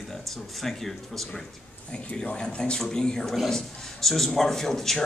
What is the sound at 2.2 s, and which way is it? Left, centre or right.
A man's voice, centre.